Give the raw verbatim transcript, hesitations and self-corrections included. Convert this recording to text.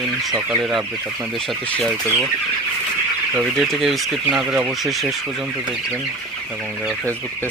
সকালের আপডেট আপনাদের সাথে শেয়ার করব। তো ভিডিওটিকে স্কিপ না করে অবশ্যই শেষ পর্যন্ত দেখবেন এবং যারা ফেসবুক পেজ।